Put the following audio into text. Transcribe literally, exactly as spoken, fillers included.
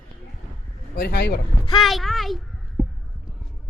ഒരു ഹായ് പറ. ഹായ്.